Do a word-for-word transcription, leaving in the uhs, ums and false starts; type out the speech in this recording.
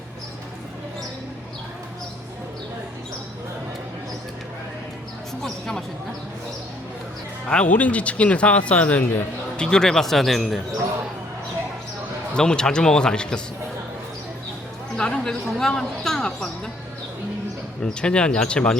중건 진짜 맛있는데? 아, 오렌지 치킨을 사왔어야 되는데 비교를 해봤어야 되는데 너무 자주 먹어서 안 시켰어. 나름 그래도 건강한 식단을 갖고 왔는데. 음, 최대한 야채 많이.